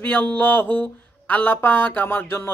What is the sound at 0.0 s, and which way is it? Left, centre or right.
Speech, left.